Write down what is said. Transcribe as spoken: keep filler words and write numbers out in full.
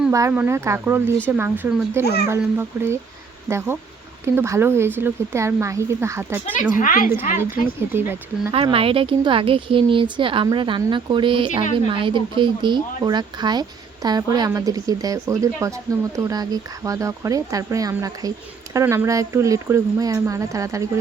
বার মনে হয় কাঁকরোল দিয়েছে মাংসের মধ্যে লম্বা লম্বা করে, দেখো কিন্তু ভালো হয়েছিল খেতে। আর মাহি কিন্তু হাতাচ্ছিল, কিন্তু ঝালের জন্য খেতেই পারছিল না। আর মায়েরা কিন্তু আগে খেয়ে নিয়েছে, আমরা রান্না করে আগে মায়েদেরকে দিই, ওরা খায়, তারপরে আমাদেরকে দেয়। ওদের পছন্দ মতো ওরা আগে খাওয়া দাওয়া করে, তারপরে আমরা খাই, কারণ আমরা একটু লেট করে ঘুমাই আর মারা তাড়াতাড়ি করে।